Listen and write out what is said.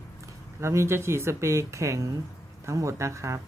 เรานี้จะฉีดสเปรย์แข็งทั้งหมดนะครับ